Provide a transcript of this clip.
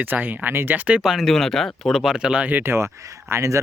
आहे. आणि जास्तही पाणी देऊ नका, थोडंफार त्याला हे ठेवा. आणि जर